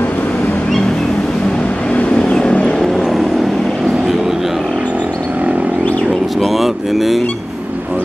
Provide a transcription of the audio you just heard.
View-nya bagus banget ini.